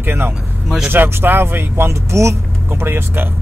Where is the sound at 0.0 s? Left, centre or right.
Right.